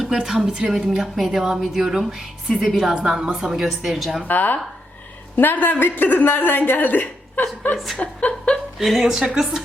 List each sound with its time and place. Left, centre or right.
0.0 s a woman's voice: centre
0.4 s a woman's voice: right
0.7 s a woman's voice: centre
1.4 s music: centre
2.6 s a woman's voice: centre
3.3 s music: centre
4.3 s a woman's voice: left
7.9 s speech: left
8.8 s a woman's voice: centre
9.2 s music: centre